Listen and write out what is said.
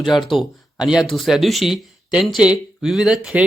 उजाडतो आणि या दुसऱ्या दिवशी त्यांचे विविध खेळ.